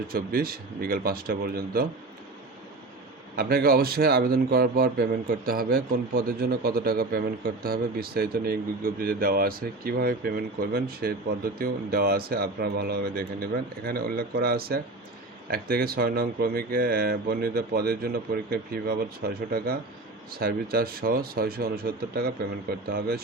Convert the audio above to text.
24 বিকাল 5টা পর্যন্ত। আপনাকে অবশ্যই আবেদন করার পর পেমেন্ট করতে হবে। কোন পদের জন্য কত টাকা পেমেন্ট করতে হবে বিস্তারিত নিয়োগ বিজ্ঞপ্তিতে দেওয়া আছে। কিভাবে পেমেন্ট করবেন সেই পদ্ধতিও দেওয়া আছে, আপনারা ভালোভাবে দেখে নেবেন। এখানে উল্লেখ করা আছে 1 থেকে 6 নং ক্রমিকে বর্ণিত পদের জন্য পরীক্ষার ফি বাবদ 600 টাকা, সার্ভিস চার্জ সহ 669 টাকা পেমেন্ট করতে হবে।